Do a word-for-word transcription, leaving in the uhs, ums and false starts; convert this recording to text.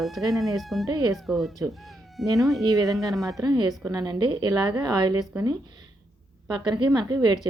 పలచగా నేను వేసుకుంటే వేసుకోవచ్చు. నేను ఈ విధంగా మాత్రం వేసుకున్నానండి. ఇలాగ ఆయిల్ వేసుకొని పక్కనకి మనకి వేడి.